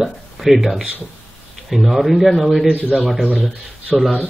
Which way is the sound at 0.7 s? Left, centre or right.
Centre.